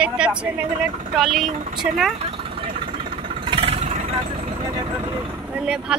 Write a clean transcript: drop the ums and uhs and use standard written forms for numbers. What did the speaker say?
দেখতে পাচ্ছেন এখানে ট্রলি উঠছে না, মানে ভালো।